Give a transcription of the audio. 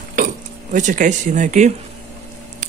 Vou checar esse aqui.